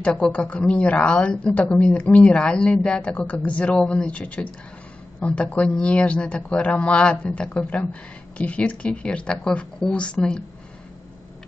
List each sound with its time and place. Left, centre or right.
0.0 s speech: centre